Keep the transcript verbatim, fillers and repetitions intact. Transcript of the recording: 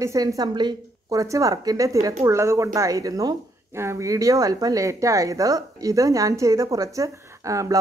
Designs അമ്പിളി. കുറച്ച് വർക്കിന്റെ തിരക്കുള്ളത് കൊണ്ടായിരുന്നു വീഡിയോ അല്പം ലേറ്റായത്. ഇത് ഞാൻ ചെയ്ത കുറച്ച്.